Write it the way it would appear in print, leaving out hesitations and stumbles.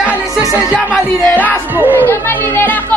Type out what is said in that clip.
Ese se llama liderazgo. Se llama liderazgo.